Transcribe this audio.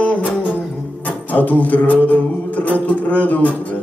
От утра до утра, от утра до утра.